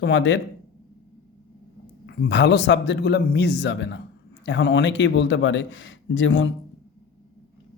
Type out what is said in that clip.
তোমাদের ভালো সাবজেক্টগুলো মিস যাবে না। এখন অনেকেই বলতে পারে, যেমন